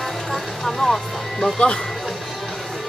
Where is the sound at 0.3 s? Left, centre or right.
Centre.